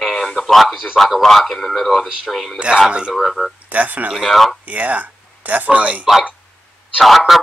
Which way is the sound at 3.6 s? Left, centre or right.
Right.